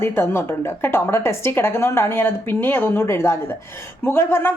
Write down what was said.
തന്നിട്ടുണ്ട് കേട്ടോ. നമ്മുടെ ടെസ്റ്റിൽ കിടക്കുന്നതുകൊണ്ടാണ് ഞാനത് പിന്നെ അതൊന്നുകൂടെ എഴുതാഞ്ഞത്. മുഗൾ ഭരണം.